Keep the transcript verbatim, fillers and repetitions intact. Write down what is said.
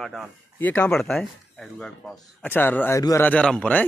ये कहाँ पड़ता है? अरुआ के पास। अच्छा, अरुआ राजा रामपुर है।